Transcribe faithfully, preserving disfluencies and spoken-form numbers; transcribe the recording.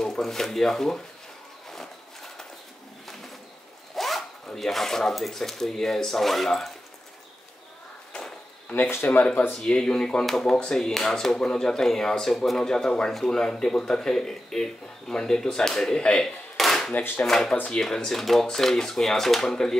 Open कर लिया हूँ और यहाँ पर आप देख सकते हो ये ऐसा वाला। नेक्स्ट है हमारे पास ये यूनिकॉर्न का बॉक्स है, ये यहाँ से ओपन हो जाता है, ये यहाँ से ओपन हो जाता है। One two nine table तक है, eight Monday to Saturday है। नेक्स्ट है हमारे पास ये पेंसिल बॉक्स है, इसको यहाँ से ओपन कर लिया।